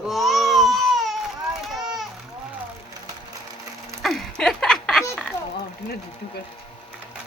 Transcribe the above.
গো।